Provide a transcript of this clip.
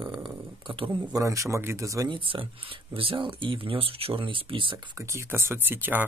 которому вы раньше могли дозвониться, взял и внес в черный список в каких-то соцсетях.